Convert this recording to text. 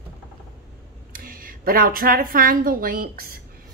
But I'll try to find the links.